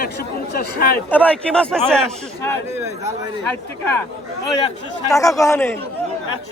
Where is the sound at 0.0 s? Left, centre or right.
Left.